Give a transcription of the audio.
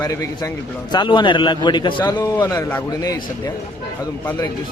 बऱ्यापैकी चांगली प्लॉट. चालू होणार लागवडी कसं? चालू होणार लागवडी नाही सध्या, अजून 15 एक दिवस.